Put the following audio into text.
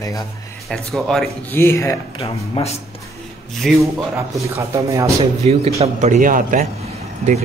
Let's go. और ये है अपना मस्त व्यू, और आपको दिखाता हूँ मैं यहाँ से व्यू कितना बढ़िया आता है, देख।